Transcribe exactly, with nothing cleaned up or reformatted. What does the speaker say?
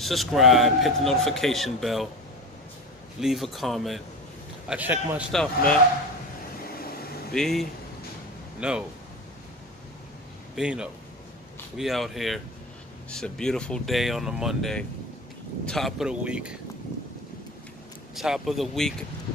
Subscribe, hit the notification bell, leave a comment. I check my stuff, man. B no. Bino. We out here. It's a beautiful day on a Monday. Top of the week. Top of the week.